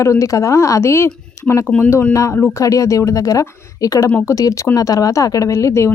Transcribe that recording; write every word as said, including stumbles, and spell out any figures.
ఉంది కదా, అది మనకు ముందు ఉన్న లూకాడియా దేవుడి దగ్గర. ఇక్కడ మొక్కు తీర్చుకున్న తర్వాత అక్కడ వెళ్ళి దేవుని.